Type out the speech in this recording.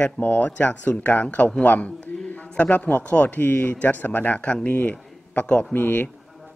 ດໝໍຈາກສູນກາງເຂົ້າຮ່ວມ. ສຳລັບຫົວຂໍ້ທີ່ຈັດສຳມະນາຄັ້ງນີ້ປະກອບມີ